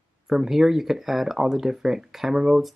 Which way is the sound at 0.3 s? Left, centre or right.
Centre.